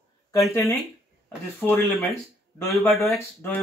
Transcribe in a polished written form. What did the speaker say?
containing these four elements, dou u by dou x, dou u.